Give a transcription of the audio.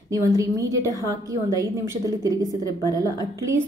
ನೀವಂದರೆ immediate ಹಾಕಿ ಒಂದು 5 ನಿಮಿಷದಲ್ಲಿ ತಿರುಗಿಸಿದರೆ ಬರಲ್ಲ. ಅಟ್ಲೀಸ್ಟ್.